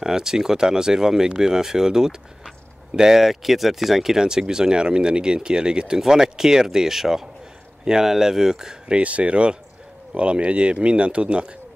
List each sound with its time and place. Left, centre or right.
0.0 s speech: centre